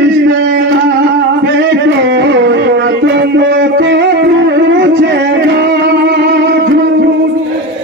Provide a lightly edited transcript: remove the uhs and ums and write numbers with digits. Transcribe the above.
से कोई न तुमको पूछेगा।